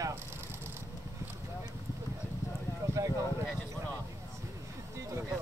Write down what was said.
Go back home. Yeah, just went off.